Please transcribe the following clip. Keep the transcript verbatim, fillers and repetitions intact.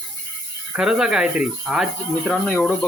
खरंच आहे गायत्री. आज मित्रांनो एवढं.